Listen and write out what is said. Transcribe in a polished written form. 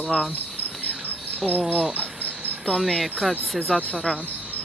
O tome kad se zatvara.